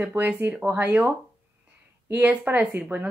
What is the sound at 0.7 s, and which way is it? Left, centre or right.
Speech, right.